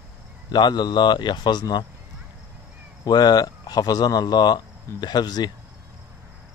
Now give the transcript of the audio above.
لعل الله يحفظنا وحفظنا الله بحفظه.